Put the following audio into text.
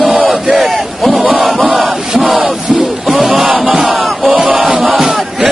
Obama, Obama.